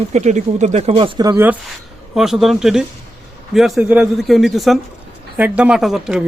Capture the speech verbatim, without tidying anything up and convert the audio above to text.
চমৎকার টেডি কবুতর দেখাবো আজকের ভিউয়ার্স, অসাধারণ টেডি ভিউয়ার্স। এই জোড়ায় যদি কেউ নিতে চান, একদম আট হাজার টাকা।